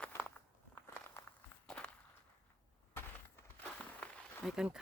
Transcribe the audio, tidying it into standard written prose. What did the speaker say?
ไปกันค่ะ